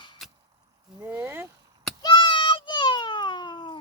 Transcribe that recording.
Ne?